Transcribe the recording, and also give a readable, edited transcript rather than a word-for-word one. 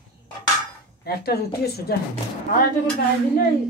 একটা রুটিও সোজা হয় না। আর একটা করে গায়ে দিলে।